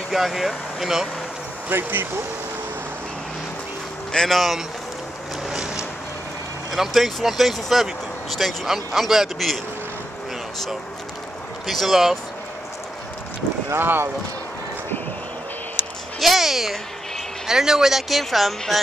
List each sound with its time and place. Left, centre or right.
0.1 s speech: centre
1.7 s speech: right
4.1 s speech: centre
4.4 s speech: centre
5.5 s vehicle: centre
6.7 s speech: centre
11.6 s speech: centre
13.7 s speech: right
16.2 s speech: centre